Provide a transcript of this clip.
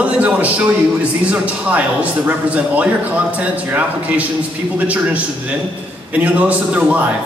One of the things I want to show you is these are tiles that represent all your content, your applications, people that you're interested in, and you'll notice that they're live.